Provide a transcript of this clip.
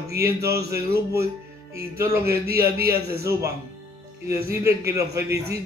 511 grupos y todo lo que día a día se suman. Y decirles que los felicito.